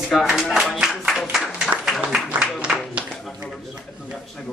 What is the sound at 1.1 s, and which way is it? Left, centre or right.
Applause, centre.